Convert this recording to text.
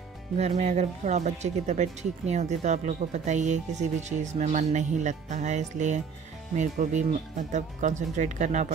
घर में अगर थोड़ा बच्चे की तबीयत ठीक नहीं होती तो आप लोग को पता ही है किसी भी चीज़ में मन नहीं लगता है, इसलिए मेरे को भी मतलब कंसंट्रेट करना।